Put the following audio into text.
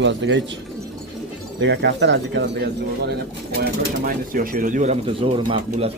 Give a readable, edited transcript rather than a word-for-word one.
از دیگه هیچ دیگه کفتر از این کردم دیگه زوردار. این پایکاش هم این سیاه شیرودی ولی زور مقبول است.